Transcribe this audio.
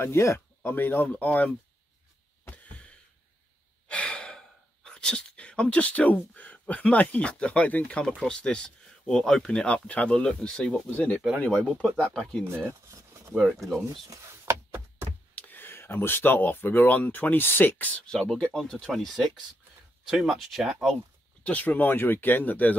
And yeah, I mean, I'm just still amazed that I didn't come across this or open it up to have a look and see what was in it. But anyway, we'll put that back in there where it belongs. And we'll start off. We were on 26, so we'll get on to 26. Too much chat. I'll just remind you again that there's